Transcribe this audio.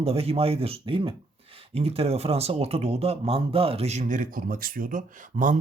Ve himayedir, değil mi? İngiltere ve Fransa Orta Doğu'da manda rejimleri kurmak istiyordu. Manda